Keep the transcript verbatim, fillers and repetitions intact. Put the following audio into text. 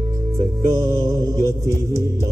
Giờ có vô thì.